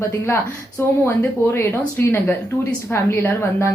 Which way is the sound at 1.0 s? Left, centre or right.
Left.